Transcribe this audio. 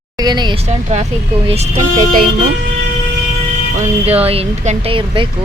ಹಾಗೇನೆ ಎಷ್ಟೊಂದು ಟ್ರಾಫಿಕ್ಕು. ಎಷ್ಟು ಗಂಟೆ ಟೈಮು? ಒಂದು 8 ಗಂಟೆ ಇರಬೇಕು.